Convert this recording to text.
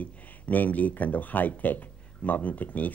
Namely kind of high-tech modern techniques.